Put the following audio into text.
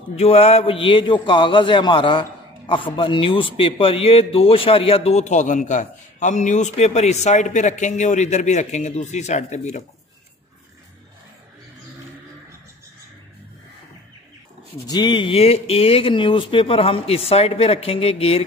जो है ये जो कागज़ है हमारा अखबार न्यूज़पेपर, ये 2.2 थाउजेंड का है। हम न्यूज़पेपर इस साइड पे रखेंगे और इधर भी रखेंगे, दूसरी साइड पे भी रखो जी। ये एक न्यूज़पेपर हम इस साइड पे रखेंगे घेर।